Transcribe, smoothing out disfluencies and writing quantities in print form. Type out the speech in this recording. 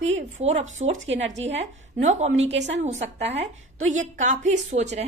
Four of swords की energy है, no communication हो सकता है, तो ये काफी सोच रहे।